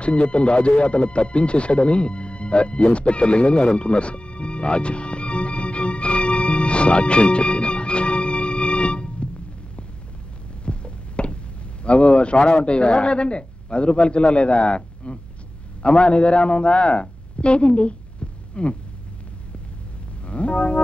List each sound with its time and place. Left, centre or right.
0.0 s music: left
10.6 s a sound: left
11.8 s speech: left
18.5 s heart sounds: left
20.2 s music: left